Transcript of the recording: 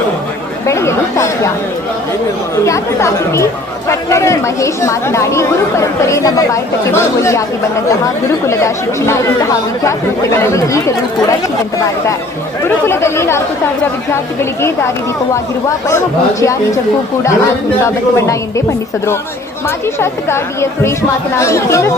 ಬೆಳೆಯಲು ಸಾಧ್ಯ. ಖ್ಯಾತ ಸಾಹಿತಿ ಕಟ್ನಳ್ಳಿ ಮಹೇಶ್ ಮಾತನಾಡಿ, ಗುರು ಪರಂಪರೆ ನಮ್ಮ ಭಾರತಕ್ಕೆ ಬಳುವಳಿಯಾಗಿ ಬಂದಂತಹ ಗುರುಕುಲದ ಶಿಕ್ಷಣ ಇಂತಹ ವಿದ್ಯಾಸಂಸ್ಥೆಗಳಲ್ಲಿ ಈಗಲೂ ಕೂಡ ಜೀವಂತವಾಗಿದೆ. ಗುರುಕುಲದಲ್ಲಿ 4000 ವಿದ್ಯಾರ್ಥಿಗಳಿಗೆ ದಾರಿದೀಪವಾಗಿರುವ ಪರಮ ಪೂಜ್ಯ ನಿಜಕ್ಕೂ ಕೂಡ ಆಧುನಿಕ ಬಸವಣ್ಣ ಎಂದೇ ಬಣ್ಣಿಸಿದರು. ಮಾಜಿ ಶಾಸಕ ಡಿಎಸ್ ಸುರೇಶ್ ಮಾತನಾಡಿ, ಕೇಂದ್ರ.